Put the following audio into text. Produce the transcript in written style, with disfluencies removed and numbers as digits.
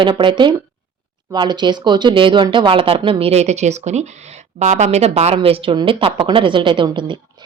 అయినప్పుడైతే వాళ్ళు చేసుకోవచ్చు, లేదు అంటే వాళ్ళ తరపున మీరైతే చేసుకొని బాబా మీద భారం వేసి చూడండి, తప్పకుండా రిజల్ట్ అయితే ఉంటుంది.